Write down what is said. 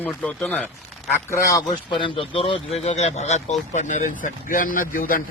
म्हटलं होतं ना, 11 ऑगस्ट पर्यंत दररोज वेगवेगळ्या भागात पाऊस पडणार आहे. सगळ्यांना जीवदान.